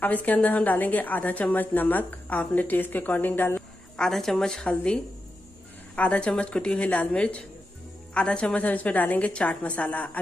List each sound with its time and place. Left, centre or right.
0.0 s a woman's voice: left
3.9 s a woman's voice: centre